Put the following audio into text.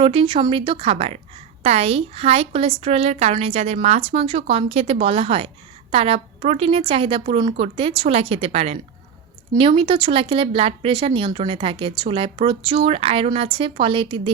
Protein সমৃদ্ধ খাবার। তাই হাই কোলেস্টেরলের কারণে যাদের মাছ মাংস কম খেতে বলা হয়, তারা প্রোটিনের চাহিদা পূরণ করতে ছোলা খেতে পারেন। নিয়মিত ছোলা খেলে ব্লাড প্রেশার নিয়ন্ত্রণে থাকে। ছোলায় প্রচুর আয়রন আছে, ফলে এটি।